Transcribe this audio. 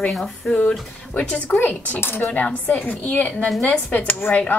Of food, which is great. You can go down, sit and eat it, and then this fits right